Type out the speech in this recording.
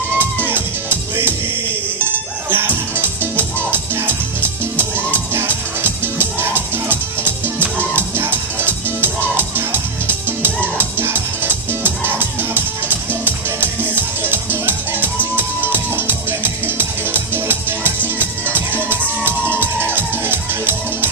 (no speech)